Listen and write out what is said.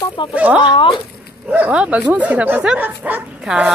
Ó, ó a bagunça que tá fazendo. Calma.